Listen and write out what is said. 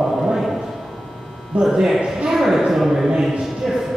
Language. But their character remains different.